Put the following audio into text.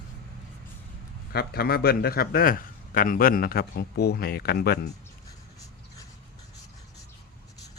ครับธรรมะเบิ้ลนะครับเด้อกันเบิ้ลนะครับของปูให้กันเบิ้ล